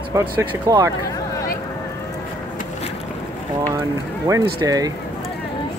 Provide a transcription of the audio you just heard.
It's about 6 o'clock on Wednesday.